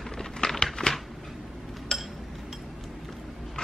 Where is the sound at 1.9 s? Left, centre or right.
Centre.